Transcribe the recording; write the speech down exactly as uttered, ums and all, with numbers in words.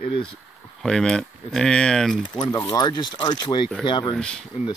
It is. Wait a minute. And one of the largest archway caverns in the